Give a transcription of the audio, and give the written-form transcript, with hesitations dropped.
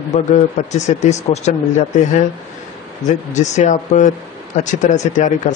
लगभग 25 से 30 क्वेश्चन मिल जाते हैं, जिससे आप अच्छी तरह से तैयारी कर।